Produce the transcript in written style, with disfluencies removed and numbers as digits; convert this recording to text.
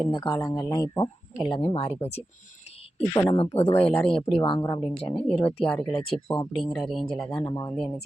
இருந்த காலங்கள்லாம் இப்போது எல்லாமே மாறிப்போச்சு. இப்போ நம்ம பொதுவாக எல்லோரும் எப்படி வாங்குகிறோம் அப்படின்னு சொன்னால் 26 கிலோ சிப்பம் அப்படிங்கிற ரேஞ்சில் தான் நம்ம வந்து என்ன.